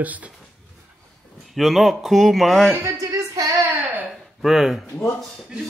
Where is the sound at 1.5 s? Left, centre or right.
Centre.